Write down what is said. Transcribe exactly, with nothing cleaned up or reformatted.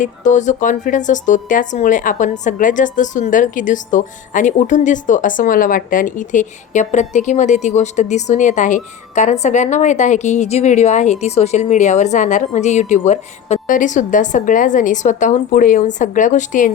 तो जो कॉन्फिडन्स असतो त्याचमुळे आपण सगळ्यात जास्त सुंदर की दिसतो आणि उठून दिसतो असं मला वाटतं. आणि इथे या प्रत्येकीमध्ये ती गोष्ट दिसून येत आहे, कारण सगळ्यांना माहीत आहे की ही जी व्हिडिओ आहे ती सोशल मीडियावर जाणार म्हणजे यूट्यूबवर, पण तरीसुद्धा सगळ्याजणी स्वतःहून पुढे येऊन सगळ्या गोष्टी.